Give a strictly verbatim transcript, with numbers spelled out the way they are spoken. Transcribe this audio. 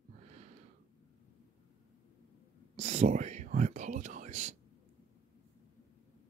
Sorry, I apologize.